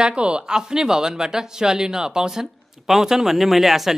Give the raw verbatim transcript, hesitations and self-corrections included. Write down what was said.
को आफ्नै भवनबाट सेवा लिन पाउँछन्? पाउँछन् भन्ने मैले आशा।